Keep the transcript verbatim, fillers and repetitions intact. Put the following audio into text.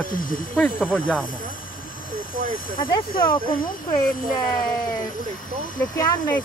Questo vogliamo. Adesso comunque le, le fiamme.